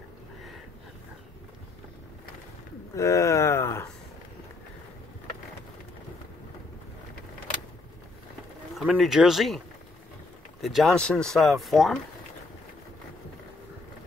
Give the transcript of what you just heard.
I'm in New Jersey, the Johnson's farm.